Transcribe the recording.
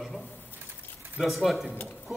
Da shvatimo ko